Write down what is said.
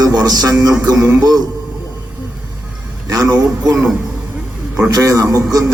വർഷങ്ങൾക്ക് മുമ്പ് ഞാൻ ഓർക്കുന്നു. പക്ഷേ നമുക്കും.